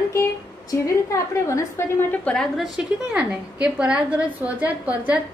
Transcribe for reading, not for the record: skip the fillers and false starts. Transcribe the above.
કે જેવી રીતે આપણે વનસ્પતિ માટે પરાગરજ શીખી ગયા ને કે પરાગરજ સ્વજાત, પરજાત.